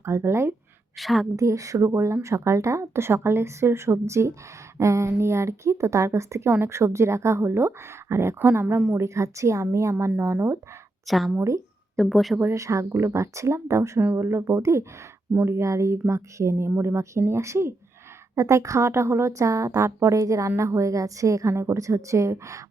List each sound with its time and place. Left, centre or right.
0.0 s speech: right
0.9 s speech: centre
1.4 s a woman's voice: right
11.0 s speech: centre
12.4 s a woman's voice: right